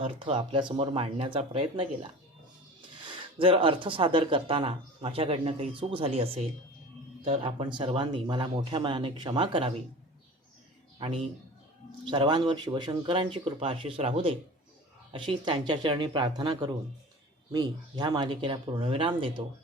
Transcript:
अर्थ आपल्यासमोर मांडण्याचा प्रयत्न केला. जर अर्थ सादर करताना माझ्याकडनं काही चूक झाली असेल तर आपण सर्वांनी मला मोठ्या मनाने क्षमा करावी आणि सर्वांवर शिवशंकरांची कृपा अशीच राहू दे अशी त्यांच्या चरणी प्रार्थना करून मी ह्या मालिकेला पूर्णविराम देतो.